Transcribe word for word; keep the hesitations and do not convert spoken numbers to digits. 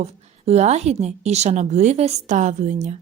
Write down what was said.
лагідне і шанобливе ставлення.